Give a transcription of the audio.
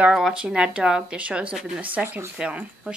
Are watching that dog that shows up in the second film, which